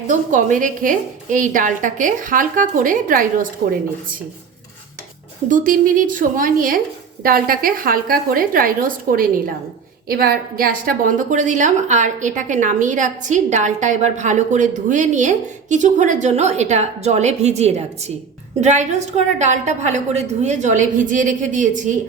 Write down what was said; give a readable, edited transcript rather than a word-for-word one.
একদম কমে রেখে এই ডালটাকে হালকা করে ড্রাই রোস্ট করে নিচ্ছি। 2-3 মিনিট সময় নিয়ে ডালটাকে হালকা করে ড্রাই রোস্ট করে নিলাম। এবার গ্যাসটা বন্ধ করে দিলাম আর এটাকে নামিয়ে রাখছি। ডালটা এবার ভালো করে ধুয়ে নিয়ে কিছুক্ষণের জন্য এটা জলে ভিজিয়ে রাখছি। ড্রাই রোস্ট করা ডালটা ভালো করে ধুয়ে জলে ভিজিয়ে রেখে দিয়েছি।